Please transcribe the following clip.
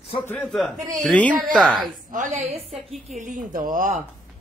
Só 30? 30 reais. Olha esse aqui que lindo, ó.